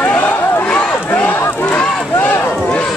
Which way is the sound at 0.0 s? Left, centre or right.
Left.